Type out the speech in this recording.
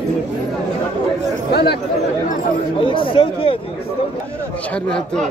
شحال هاد؟